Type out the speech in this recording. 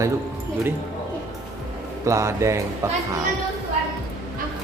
ลูกดูดิ ปลาแดงปลาขาว มาดูสวน